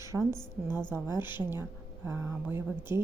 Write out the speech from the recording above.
Шанс на завершення бойових дій.